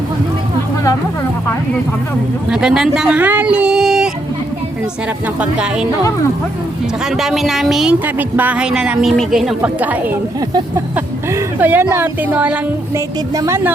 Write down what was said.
Wala mo, ano kakain? Doon sa kabila. Magandang tanghali. Ang sarap ng pagkain, oh. Tsaka ang dami naming kapitbahay na namimigay ng pagkain. Ayan na, tinolang native naman, oh.